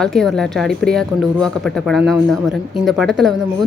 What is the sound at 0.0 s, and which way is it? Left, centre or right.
A woman's voice, centre.